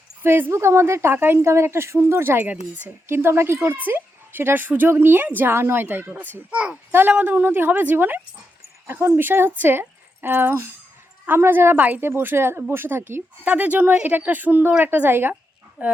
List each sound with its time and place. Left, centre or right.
0.2 s speech: right